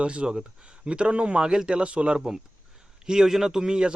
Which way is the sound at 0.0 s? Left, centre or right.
Right.